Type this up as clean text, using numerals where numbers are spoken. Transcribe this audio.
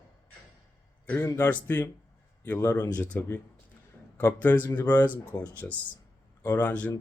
Bir gün dersteyim. Yıllar önce tabii. Kapitalizm, liberalizm konuşacağız. Öğrencinin